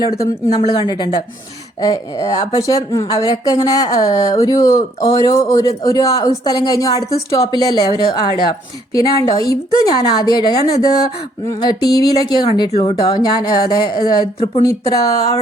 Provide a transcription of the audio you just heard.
എല്ലായിടത്തും നമ്മൾ കണ്ടിട്ടുണ്ട്. പക്ഷെ അവരൊക്കെ ഇങ്ങനെ ഒരു ഓരോ ഒരു ഒരു ഒരു സ്ഥലം കഴിഞ്ഞു അടുത്ത സ്റ്റോപ്പിലല്ലേ അവർ ആടുക. പിന്നെ കണ്ടോ, ഇത് ഞാൻ ആദ്യമായിട്ടാണ്, ഞാനിത് TV-യിലൊക്കെ കണ്ടിട്ടുള്ളൂ കേട്ടോ. ഞാൻ അതെ തൃപ്പൂണിത്തുറ.